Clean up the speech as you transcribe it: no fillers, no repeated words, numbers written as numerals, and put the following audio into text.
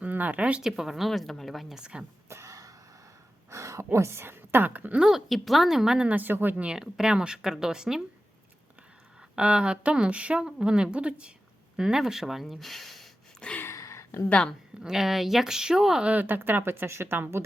Нарешті повернулась до малювання схем. Ось так. Ну і плани в мене на сьогодні прямо шикардосні, тому що вони будуть не вишивальні. Да. Якщо так трапиться, що там буде.